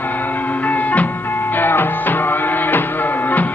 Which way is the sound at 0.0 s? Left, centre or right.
Left.